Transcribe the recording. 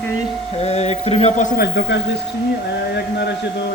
Który miał pasować do każdej skrzyni, a jak na razie do